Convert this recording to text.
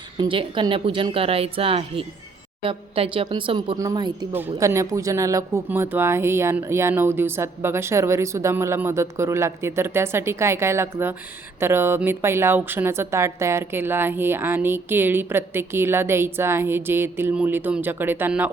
म्हणजे कन्यापूजन करायचं आहे. त्याची आपण संपूर्ण माहिती बघूया. कन्यापूजनाला खूप महत्त्व आहे या या 9 दिवसात. बघा, शर्वरीसुद्धा मला मदत करू लागते. तर त्यासाठी काय काय लागतं, तर मी पहिला औक्षणाचं ताट तयार केलं आहे आणि केळी प्रत्येकीला द्यायचं आहे. जे येतील मुली तुमच्याकडे त्यांना.